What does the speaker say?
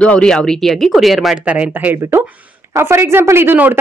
ಅವರು ಯಾವ ರೀತಿಯಾಗಿ ಕೊರಿಯರ್ ಮಾಡ್ತಾರೆ ಅಂತ ಹೇಳ್ಬಿಟ್ಟು. ಫಾರ್ ಎಕ್ಸಾಂಪಲ್ ಇದು ನೋಡ್ತಾ.